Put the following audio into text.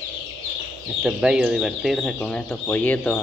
Esto es bello divertirse con estos pollitos.